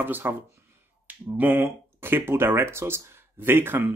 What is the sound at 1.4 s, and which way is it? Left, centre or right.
Speech, right.